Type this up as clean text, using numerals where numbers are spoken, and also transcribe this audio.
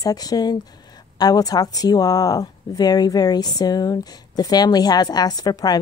Section. I will talk to you all very, very soon. The family has asked for privacy.